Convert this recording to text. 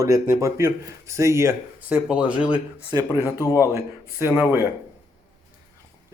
Туалетний папір, все є, все положили, все приготували, все нове.